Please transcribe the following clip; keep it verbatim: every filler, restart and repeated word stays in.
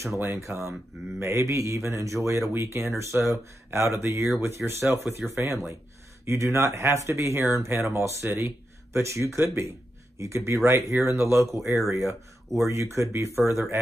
Income, maybe even enjoy it a weekend or so out of the year with yourself, with your family. You do not have to be here in Panama City, but you could be. You could be right here in the local area, or you could be further